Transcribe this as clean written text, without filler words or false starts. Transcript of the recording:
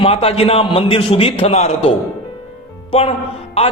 માતાજીના મંદિર સુધી થનાર હતો, પણ આ